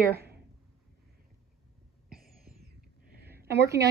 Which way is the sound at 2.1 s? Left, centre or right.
Right.